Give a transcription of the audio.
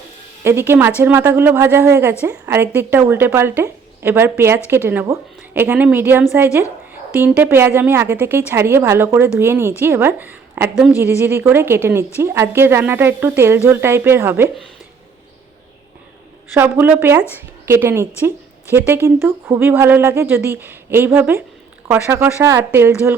এদিকে মাছের মাথাগুলো ভাজা হয়ে গেছে, আরেক দিকটা উল্টে পাল্টে এবার পেঁয়াজ কেটে নেব। এখানে মিডিয়াম সাইজের 3টে পেঁয়াজ আমি আগে থেকেই ছাড়িয়ে ভালো করে ধুয়ে নিয়েছি। এবার একদম ঝিরিঝিরি করে কেটে নিচ্ছি। আজকের রান্নাটা একটু তেল ঝোল টাইপের হবে। সবগুলো পেঁয়াজ কেটে নিচ্ছি। খেতে কিন্তু খুবই ভালো লাগে যদি এইভাবে কষা কষা আর তেল ঝোল।